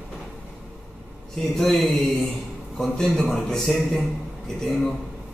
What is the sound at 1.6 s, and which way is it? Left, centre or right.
A man's voice, centre.